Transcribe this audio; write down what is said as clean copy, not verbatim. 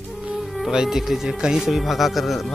तो गाइस देख लीजिए कहीं से भी भगा